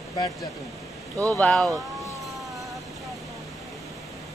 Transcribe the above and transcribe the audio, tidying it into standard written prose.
बैठ जाते हूँ। Oh wow.